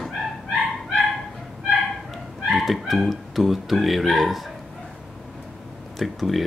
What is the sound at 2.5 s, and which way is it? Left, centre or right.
Speech, centre.